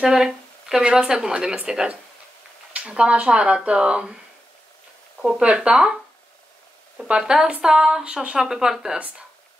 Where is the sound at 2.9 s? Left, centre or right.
Right.